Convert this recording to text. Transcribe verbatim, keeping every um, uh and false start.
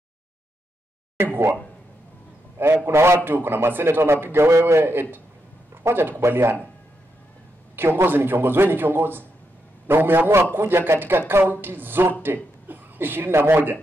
Pigwa. Eh, kuna watu, kuna maseneta wanapiga wewe eti. Wacha tukubaliane. Kiongozi ni kiongozi, wewe ni kiongozi. Na umeamua kuja katika kaunti zote ishirini na moja.